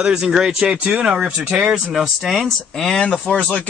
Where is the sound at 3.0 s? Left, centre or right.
Left.